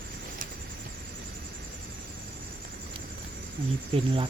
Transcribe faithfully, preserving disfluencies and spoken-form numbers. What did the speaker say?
อันนี้เป็นหลัก